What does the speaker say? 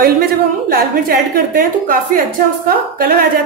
Oil में जब हम लाल मिर्च ऐड करते हैं तो काफी अच्छा उसका कलर आ जाता है।